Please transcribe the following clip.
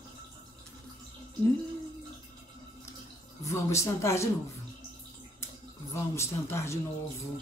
Vamos tentar de novo. Vamos tentar de novo.